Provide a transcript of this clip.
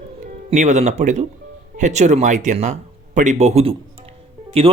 ನೀವು ಅದನ್ನು ಪಡೆದು ಹೆಚ್ಚು ಮಾಹಿತಿಯನ್ನು ಪಡಿಬಹುದು. ಇದು.